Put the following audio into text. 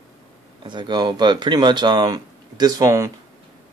As I go, but pretty much this phone.